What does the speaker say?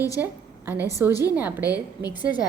છે અને સોજીને આપણે મિક્સર.